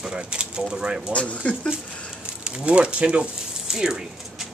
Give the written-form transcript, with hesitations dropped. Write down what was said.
But I pull the right ones. Ooh, Kindle Fury.